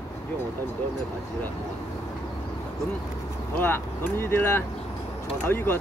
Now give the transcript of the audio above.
呢個我睇唔到咩牌子啦。咁好啦，咁呢啲咧，鋤頭呢個。